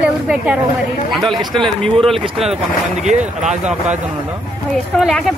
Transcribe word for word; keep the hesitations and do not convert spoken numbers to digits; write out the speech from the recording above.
ఎవరు పెట్టారు మరి? అంటే వాళ్ళకి ఇష్టం లేదు, మీ ఊరు వాళ్ళకి ఇష్టం లేదు కొంతమందికి రాజధాని ఒక రాజధాని ఉండడం ఇష్టం లేక.